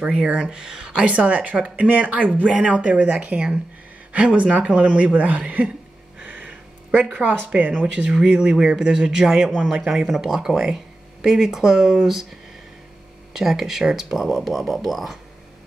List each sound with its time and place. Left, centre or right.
0.0 s speech: right
2.4 s speech: centre
2.7 s speech: right
6.1 s a sound: right
7.2 s speech: right
8.1 s speech: centre
13.3 s speech: centre